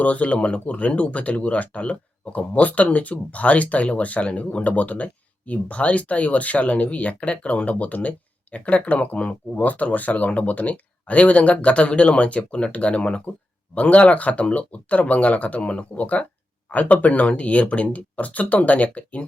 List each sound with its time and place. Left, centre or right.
0.0 s speech: left